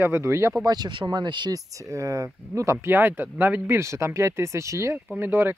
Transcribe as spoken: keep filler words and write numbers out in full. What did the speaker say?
Я веду. І я побачив, що в мене шість, ну там п'ять, навіть більше, там п'ять тисяч є помідори.